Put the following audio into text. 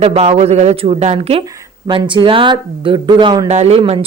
బాగోదు కదా చూడ్డానికి. మంచిగా దొడ్డుగా ఉండాలి, మంచి.